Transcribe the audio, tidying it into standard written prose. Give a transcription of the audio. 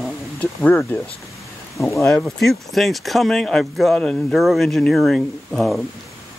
Rear disc. I have a few things coming. I've got an Enduro Engineering